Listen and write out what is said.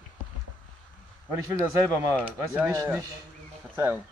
Weil ich will das selber mal, weißt du, nicht. Verzeihung.